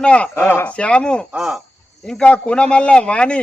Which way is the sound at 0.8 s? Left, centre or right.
Left.